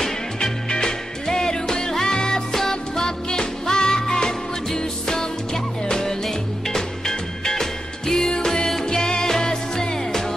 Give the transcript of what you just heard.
Later we'll have some pumpkin pie and we'll do some caroling. You will get a Santa.